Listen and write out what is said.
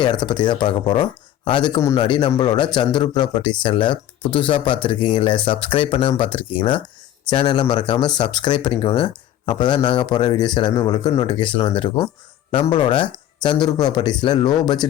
இடத்த பற்றி தான் பார்க்க போகிறோம். அதுக்கு முன்னாடி நம்மளோட சந்துரு ப்ராப்பர்ட்டிஸ் சேனலை புதுசாக பார்த்துருக்கீங்க, இல்லை சப்ஸ்கிரைப் பண்ணாமல் பார்த்துருக்கீங்கன்னா சேனலை மறக்காமல் சப்ஸ்கிரைப் பண்ணிக்கோங்க. அப்போ தான் நாங்கள் போடுற வீடியோஸ் எல்லாமே உங்களுக்கு நோட்டிஃபிகேஷனில் வந்துருக்கும். நம்மளோட சந்துரு ப்ராப்பர்ட்டிஸில் லோ பட்ஜெட்.